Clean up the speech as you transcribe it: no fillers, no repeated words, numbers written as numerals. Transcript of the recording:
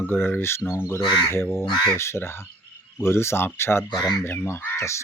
ഗുരുർവിഷ്ണു ഗുരുർദേവോ മഹേശ്വരഃ ഗുരു സാക്ഷാത് പരം ബ്രഹ്മ.